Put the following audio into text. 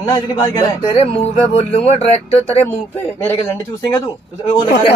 ना इतनी बात कह रहा है। तेरे मुंह पे बोल लूंगा डायरेक्ट, तेरे मुंह पे। मेरे के लंडे चूसेंगे तू? वो लगा।